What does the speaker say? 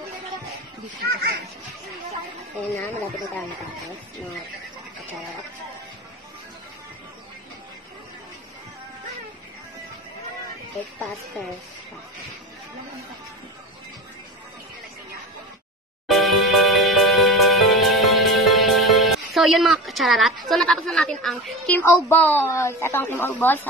Ayan na, malapit na tayo matapos, mga kachararat. Take faster. So, yun mga kachararat. So, natapos na natin ang Kim O Balls. Ito ang Kim O Balls.